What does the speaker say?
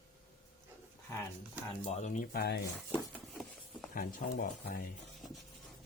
ผ่านเบาะตรงนี้ไป ผ่านช่องเบาะไป